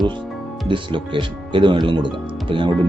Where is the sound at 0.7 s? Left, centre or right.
Centre.